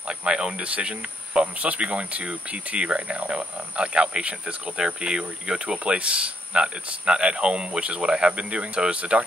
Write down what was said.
Like my own decision. I'm supposed to be going to PT right now, like outpatient physical therapy, or you go to a place, it's not at home, which is what I have been doing. So as the doctor